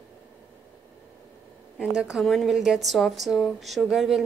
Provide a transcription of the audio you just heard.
And the khaman will get soft, so sugar will